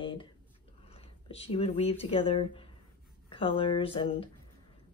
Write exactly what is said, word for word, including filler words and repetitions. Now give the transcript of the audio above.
But she would weave together colors and